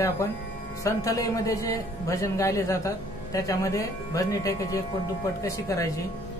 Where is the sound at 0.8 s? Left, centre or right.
Centre.